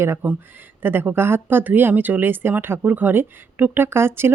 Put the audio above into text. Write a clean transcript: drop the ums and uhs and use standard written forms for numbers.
এরকম। তা দেখো গা হাত পা ধুয়ে আমি চলে এসেছি আমার ঠাকুর ঘরে। টুকটাক কাজ ছিল।